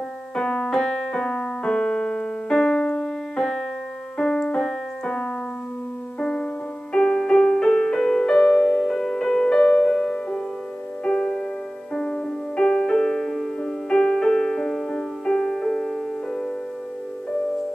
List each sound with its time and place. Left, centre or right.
0.4 s keyboard: centre
4.2 s music: centre
4.6 s keyboard: centre
6.1 s music: centre